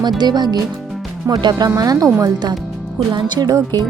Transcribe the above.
मध्यभागी मोठ्या प्रमाणात उमलतात. फुलांचे डोके.